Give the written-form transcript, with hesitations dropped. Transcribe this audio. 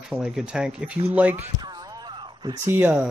Definitely a good tank. If you like the